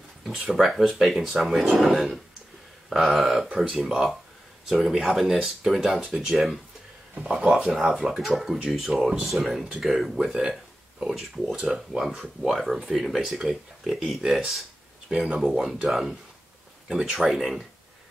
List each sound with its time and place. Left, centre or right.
0.5 s speech: centre
2.9 s speech: centre
7.2 s speech: centre
15.0 s speech: centre